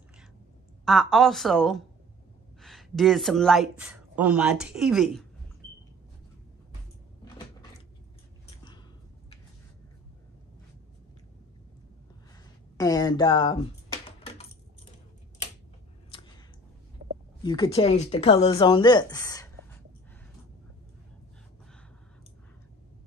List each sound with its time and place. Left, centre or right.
0.8 s a woman's voice: centre
12.7 s speech: centre
16.1 s a sound: centre
17.4 s speech: centre